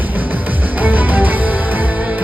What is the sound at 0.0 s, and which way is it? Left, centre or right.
Music, right.